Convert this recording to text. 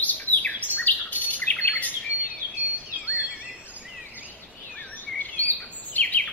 (no speech)